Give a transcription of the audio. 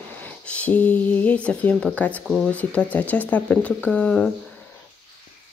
Și ei să fie împăcați cu situația aceasta, pentru că